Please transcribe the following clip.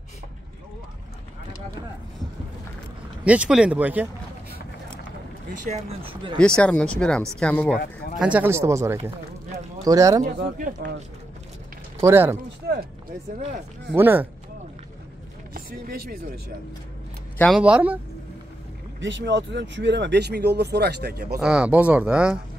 Nechi pul endi bu aka? 5,5dan tushib beramiz. 5,5dan tushib beramiz, kami bor. Qancha qilishdi bozor aka? 4,5? 4,5. Qaysini? Buni 100 000 5000 so'rashyapti. Kami bormi? 5600dan tushib beraman. 5000 dollar so'rashdi aka bozor. Ha, bozorda, ha.